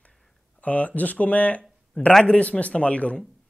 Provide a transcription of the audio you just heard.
जिसको मैं drag race में इस्तेमाल करूं।